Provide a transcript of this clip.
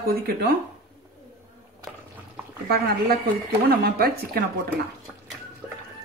கொதிக்கட்டும். இப்போ நல்லா கொதிக்கவும் நம்ம இப்போ சிக்கனை போட்டுடலாம்.